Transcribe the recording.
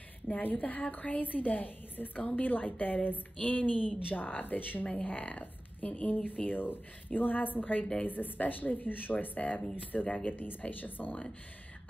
Now, you can have crazy days. It's going to be like that as any job that you may have in any field. You're going to have some crazy days, especially if you short staff and you still got to get these patients on.